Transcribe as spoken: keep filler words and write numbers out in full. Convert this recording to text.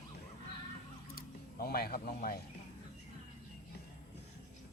น้องใหม่ครับน้องใหม่